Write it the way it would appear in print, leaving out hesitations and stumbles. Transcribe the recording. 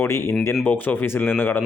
കോടി Indian box ഓഫീസിൽ നിന്ന് കടന്നു.